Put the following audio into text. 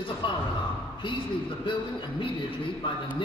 Is a fire alarm. Please leave the building immediately by the